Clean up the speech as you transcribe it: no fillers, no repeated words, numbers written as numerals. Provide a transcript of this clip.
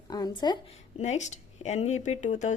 Answer. Next, NEP 2000.